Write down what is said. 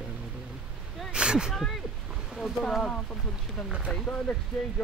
Well done, Try and exchange.